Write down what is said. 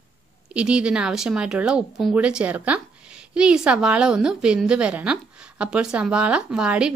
ഇനി ഇതിനാവശ്യമായിട്ടുള്ള ഉപ്പും കൂടെ ചേർക്കാം. ഇനി ഈ സവാള ഒന്ന് വെന്ത് വരണം. അപ്പോൾ സവാള വാടി